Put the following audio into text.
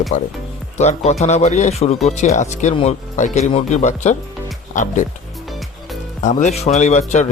পারে। তো আর কথা না বাড়িয়ে শুরু করছি আজকের পাইকারি মুরগির বাচ্চার আপডেট। আমাদের সোনালী বাচ্চার।